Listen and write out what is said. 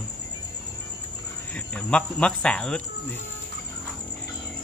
Để mắc xả ớt.